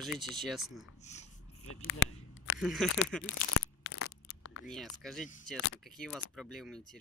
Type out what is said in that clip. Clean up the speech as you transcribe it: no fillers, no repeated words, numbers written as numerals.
Скажите честно. Не, скажите честно, какие у вас проблемы интересные?